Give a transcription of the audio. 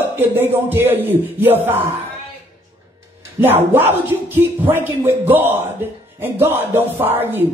If they gonna tell you you're fired. Now, why would you keep pranking with God and God don't fire you?